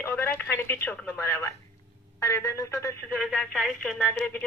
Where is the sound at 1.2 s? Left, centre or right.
Left.